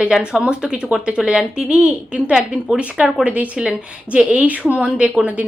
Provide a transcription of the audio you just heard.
যান, সমস্ত কিছু করতে চলে যান। তিনি কিন্তু একদিন পরিষ্কার করে দিয়েছিলেন যে এই সুমন দে কোনোদিন।